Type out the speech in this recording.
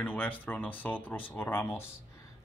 Nuestro, nosotros oramos.